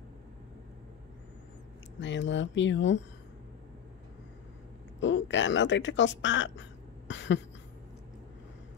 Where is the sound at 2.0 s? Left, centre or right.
Left.